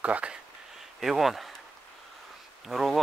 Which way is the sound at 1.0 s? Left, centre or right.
Centre.